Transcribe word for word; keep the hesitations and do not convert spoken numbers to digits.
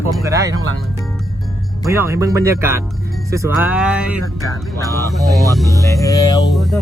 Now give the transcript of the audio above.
ผมก็ได้ทั้งหลังนึง พี่น้องให้เบิ่งบรรยากาศสวยๆ มาฮอดแล้ว